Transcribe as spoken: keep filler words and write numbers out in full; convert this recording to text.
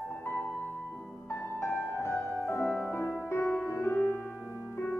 (no speech)